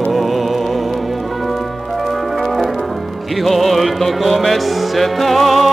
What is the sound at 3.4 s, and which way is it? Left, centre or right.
Music, centre.